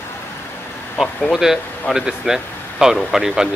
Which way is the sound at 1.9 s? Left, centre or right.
Centre.